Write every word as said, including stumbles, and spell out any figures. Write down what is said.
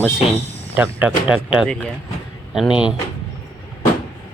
Machine ટક ટક ટક ટક અને.